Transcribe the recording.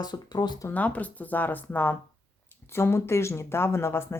От просто-напросто зараз на цьому тижні, да, вона вас.